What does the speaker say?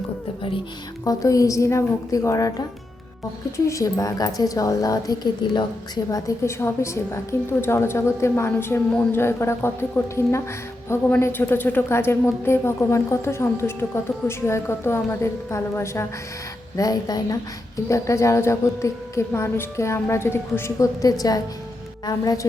করতে পারি। কত ইজি না ভক্তি করাটা? সব কিছুই সেবা, গাছে জল দেওয়া থেকে তিলক সেবা থেকে সবই সেবা। কিন্তু জড়জগতে মানুষের মন জয় করা কত কঠিন না? ভগবানের ছোট ছোট কাজের মধ্যে ভগবান কত সন্তুষ্ট, কত খুশি হয়, কত আমাদের ভালোবাসা দেয়, তাই না? কিন্তু একটা জড়জাগতিককে মানুষকে আমরা যদি খুশি করতে চাই, আমরা।